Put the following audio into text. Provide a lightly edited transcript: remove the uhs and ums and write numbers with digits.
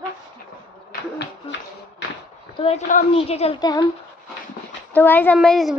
तो भाई चलो हम नीचे चलते हैं हम। तो भाई अब मैं इस।